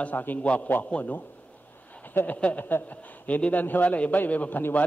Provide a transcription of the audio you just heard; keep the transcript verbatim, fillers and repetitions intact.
Sa akin gwapo ako, no? Hindi naniwala. Iba, iba, iba paniwala.